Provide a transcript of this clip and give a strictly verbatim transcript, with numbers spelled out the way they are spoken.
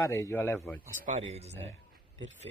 Parede, o elevante. As paredes, né? É. Perfeito.